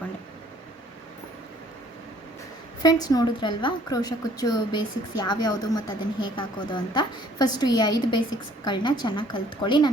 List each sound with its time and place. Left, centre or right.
2.8 s a woman's voice: centre